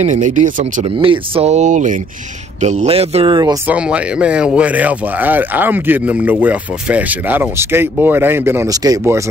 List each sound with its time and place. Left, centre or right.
0.0 s speech: right
0.8 s speech: right
3.6 s speech: centre